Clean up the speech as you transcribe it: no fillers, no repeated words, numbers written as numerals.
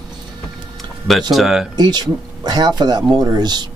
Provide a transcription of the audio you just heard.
But so each half of that motor is